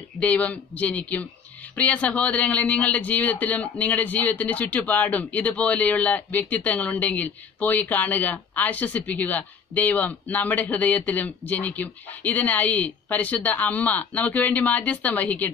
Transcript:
ദൈവം ജനിക്കും. പ്രിയ സഹോദരങ്ങളെ, നിങ്ങളുടെ ജീവിതത്തിലും നിങ്ങളുടെ ജീവിതത്തിന്റെ ചുറ്റുപാടും ഇതുപോലെയുള്ള വ്യക്തിത്വങ്ങളുണ്ടെങ്കിൽ പോയി കാണുക, ആശ്വസിപ്പിക്കുക. ദൈവം നമ്മുടെ ഹൃദയത്തിലും ജനിക്കും. ഇതിനായി പരിശുദ്ധ അമ്മ നമുക്ക് വേണ്ടി മാധ്യസ്ഥം വഹിക്കട്ടെ.